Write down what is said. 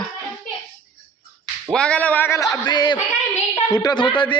वाघ आला, वाघ आला. अबे, फुटत होता ते.